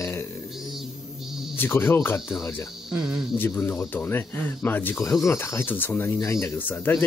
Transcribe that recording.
自己評価っていうのがあるじゃん。自分のことをね。まあ自己評価が高い人ってそんなにいないんだけどさ、大体。